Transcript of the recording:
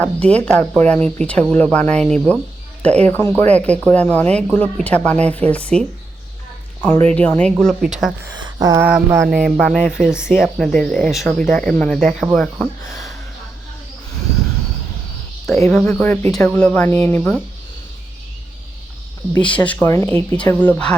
দিয়ে তারপরে আমি পিঠাগুলো বানায় নিব। তো এরকম করে এক এক করে আমি অনেকগুলো পিঠা বানায় ফেলছি। অলরেডি অনেকগুলো পিঠা মানে বানায় ফেলছি, আপনাদের সবই মানে দেখাবো এখন। তো এভাবে করে পিঠাগুলো বানিয়ে নিব। বিশ্বাস করেন এই পিঠাগুলো।